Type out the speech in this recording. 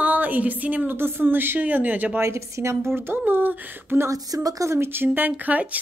Aa, Elif Sinem'in odasının ışığı yanıyor. Acaba Elif Sinem burada mı? Bunu açsın bakalım, içinden kaç